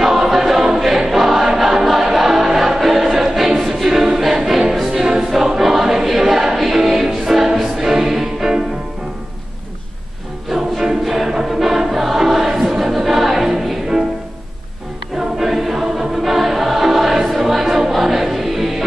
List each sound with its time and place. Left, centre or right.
0.0 s choir: centre
5.3 s music: centre
10.5 s choir: centre
15.3 s choir: centre
17.4 s music: centre